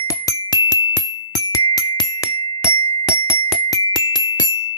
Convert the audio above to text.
(no speech)